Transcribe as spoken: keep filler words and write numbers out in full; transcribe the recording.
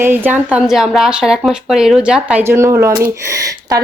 এই জানতাম যে আমরা আসার এক মাস পরে রোজা, তাই জন্য হলো আমি তার।